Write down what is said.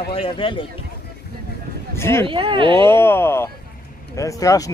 Wilk. O, ten straszny.